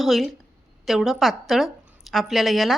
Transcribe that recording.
होईल तेवढं पातळ आपल्याला याला.